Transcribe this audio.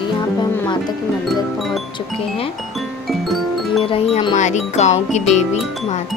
यहाँ पे हम माता के मंदिर पहुँच चुके हैं। ये रही हमारी गांव की देवी माता।